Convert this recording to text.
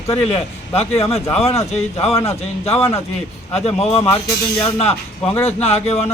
કરી લે, બાકી અમે જવાના છીએ, જવાના છીએ, જવાના છીએ. આજે મહુવા માર્કેટિંગ યાર્ડના કોંગ્રેસના આગેવાનો.